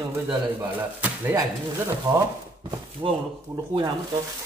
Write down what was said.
Nhưng mà bây giờ lại bảo là lấy ảnh rất là khó, đúng không? Nó khui hàng mất có.